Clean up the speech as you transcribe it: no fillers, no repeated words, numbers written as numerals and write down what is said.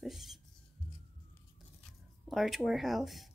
This large warehouse.